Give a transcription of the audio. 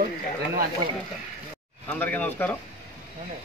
అందరికీ నమస్కారం.